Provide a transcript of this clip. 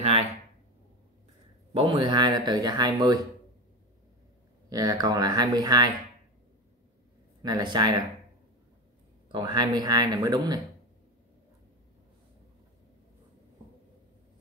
42 là trừ cho 20, còn là 22. Này là sai rồi. Còn 22 này mới đúng này.